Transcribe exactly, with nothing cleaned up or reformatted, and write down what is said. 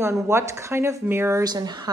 On what kind of mirrors and how.